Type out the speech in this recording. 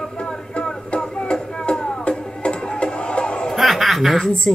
Imagine seeing.